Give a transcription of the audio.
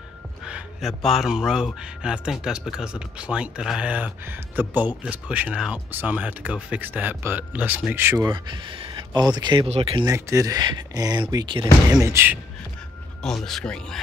That bottom row, and I think that's because of the plank that I have, the bolt is pushing out, so I'm gonna have to go fix that. But let's make sure all the cables are connected and we get an image on the screen.